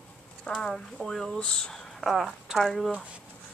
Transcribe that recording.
Oils, tire glue.